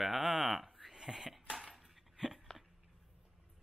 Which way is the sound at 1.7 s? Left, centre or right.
Centre.